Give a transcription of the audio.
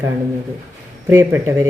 കാണുന്നത്. പ്രിയപ്പെട്ടവരെ.